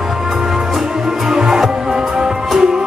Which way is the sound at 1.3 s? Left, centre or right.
Centre.